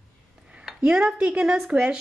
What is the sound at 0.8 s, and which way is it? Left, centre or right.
Speech, centre.